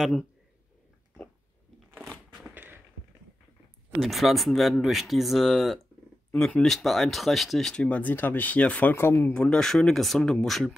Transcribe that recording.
Die Pflanzen werden durch diese Mücken nicht beeinträchtigt. Wie man sieht, habe ich hier vollkommen wunderschöne, gesunde